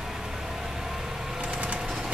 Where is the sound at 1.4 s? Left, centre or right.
Right.